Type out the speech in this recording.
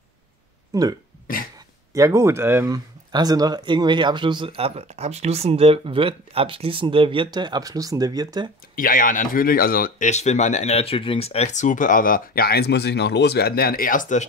Nö. Ja gut, hast du noch irgendwelche abschließende Wirte? Ja, natürlich. Also ich finde meine Energy Drinks echt super, aber ja, eins muss ich noch loswerden. Ne? An erster